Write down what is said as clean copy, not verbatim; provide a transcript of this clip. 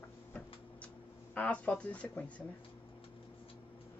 As fotos em sequência, né?